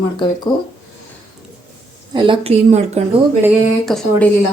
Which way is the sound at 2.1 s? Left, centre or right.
Right.